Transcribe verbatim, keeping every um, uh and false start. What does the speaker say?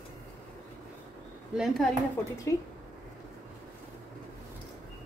Length आ रही है forty three.